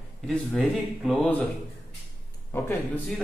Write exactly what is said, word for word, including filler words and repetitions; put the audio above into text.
It is very closer. Okay, you see.